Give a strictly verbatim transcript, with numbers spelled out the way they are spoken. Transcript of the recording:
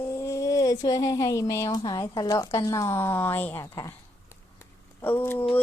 อช่วยให้ให้แมวหายทะเลาะกันหน่อยอะค่ะ โอ้ย.